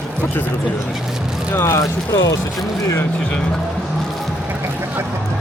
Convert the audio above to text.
Co ty zrobiłeś? Ja ci proszę cię, mówiłem ci, że.